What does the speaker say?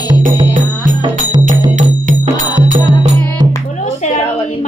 में आनंद आता है। बोलो।